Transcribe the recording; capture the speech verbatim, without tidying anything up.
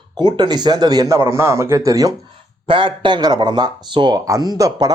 கூட்டணி சேர்ந்தது என்ன படம்னா நமக்கே தெரியும், பேட்டைங்கிற படம் தான். ஸோ அந்த படம்.